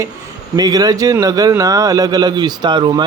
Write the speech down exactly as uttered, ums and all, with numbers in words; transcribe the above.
મેઘરજ નગરના અલગ અલગ વિસ્તારોમાં.